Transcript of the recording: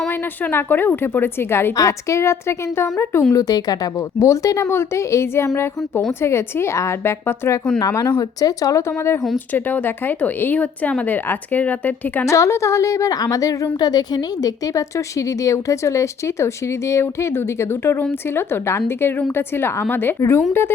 সময় নষ্ট না করে উঠে পড়েছি গাড়িতে। আজকের রাতটা কিন্তু আমরা টুংলুতেই কাটাবো। বলতে না বলতে এই যে আমরা এখন পৌঁছে গেছি, আর ব্যাগপত্র এখন নামানো হচ্ছে। চলো তোমাদের হোমস্টেটাও দেখাই। তো এই হচ্ছে আমাদের আজকের রাতের ঠিকানা। চলো তাহলে এবার আমাদের রুমটা দেখে নিই। দেখতেই পাচ্ছ সিঁড়ি দিয়ে উঠে চলে এসেছি। তো সিঁড়ি দিয়ে উঠেই দুদিকে দুটো রুম ছিল। তো ডান দিকের রুমটা ছিল আমাদের। রুমটাতে।